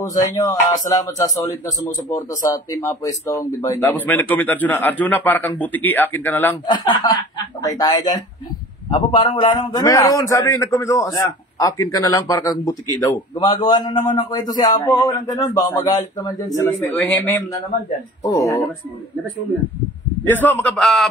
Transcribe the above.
Sa inyo. Salamat sa solid na sumusuporta sa Team Apo Estong Divine. Tapos may nag-comment, Arjuna, Arjuna, para kang butiki, akin ka na lang. Patay tayo dyan. Apo, parang wala namang ganun. Meron, sabi, nag-comment, oh, akin ka na lang, para kang butiki daw. Gumagawa na naman ng kwento si Apo. Oh, walang ganun. Baka magalit naman dyan si Hehem na naman dyan. Oo. Labas mo. Labas mo muna. Yes po.